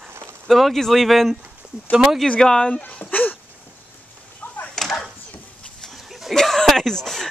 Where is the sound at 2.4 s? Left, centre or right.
Centre.